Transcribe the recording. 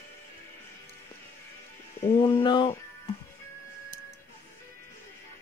1.